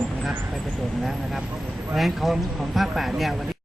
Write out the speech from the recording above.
นะครับ ไปตรวจมาแล้วนะครับ เพราะฉะนั้นของภาค 8 เนี่ยวันนี้